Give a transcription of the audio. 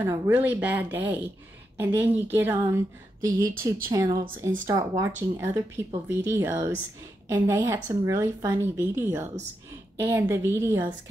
A really bad day, and then you get on the YouTube channels and start watching other people's videos, and they have some really funny videos, and the videos